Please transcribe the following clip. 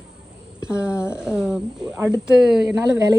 அடுத்து என்னால் வேலை.